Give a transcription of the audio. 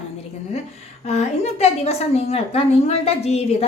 വന്നിരിക്കുന്നത്. ഇന്നത്തെ ദിവസം നിങ്ങൾക്ക് നിങ്ങളുടെ ജീവിത